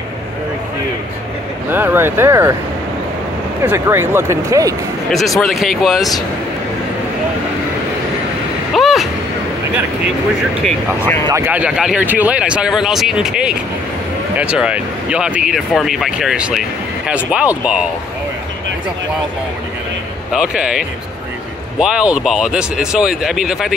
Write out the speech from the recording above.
Very cute. That right there is a great looking cake. Is this where the cake was? Ah! I got a cake. Where's your cake? I got here too late. I saw everyone else eating cake. That's all right. You'll have to eat it for me vicariously. Has Wild Ball. Oh, yeah. Look up Wild Ball when you get it. Okay. Game's crazy. Wild Ball. This so I mean the fact that